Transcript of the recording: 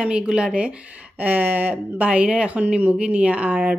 আমি এগুলারে বাইরে এখন নিমুগি নিয়ে আর।